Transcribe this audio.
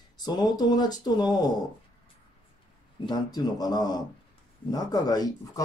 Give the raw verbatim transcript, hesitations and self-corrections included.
そのお友達との、なんていうのかな、仲がいい、深